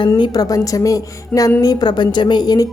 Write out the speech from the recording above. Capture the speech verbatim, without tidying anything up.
നന്ദി പ്രപഞ്ചമേ, നന്ദി പ്രപഞ്ചമേ. എനിക്ക്.